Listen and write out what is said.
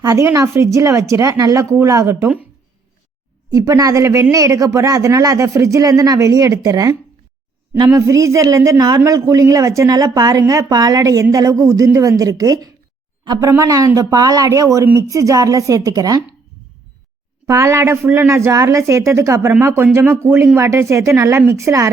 அதையும் நான் ஃப்ரிட்ஜில் வச்சுறேன், நல்லா கூலாகட்டும். இப்போ நான் அதில் வெண்ணெய் எடுக்க போகிறேன். அதனால் அதை ஃப்ரிட்ஜிலேருந்து நான் வெளியே எடுத்துறேன். நம்ம ஃப்ரீசர்லேருந்து நார்மல் கூலிங்கில் வச்சனால பாருங்கள், பாலாடை எந்த அளவுக்கு உதிர்ந்து வந்திருக்கு. அப்புறமா நான் இந்த பாலாடையை ஒரு மிக்ஸி ஜாரில் சேர்த்துக்கிறேன். பாலாடை ஃபுல்லாக நான் ஜாரில் சேர்த்ததுக்கு அப்புறமா கொஞ்சமாக கூலிங் வாட்டர் சேர்த்து நல்லா மிக்சியில்.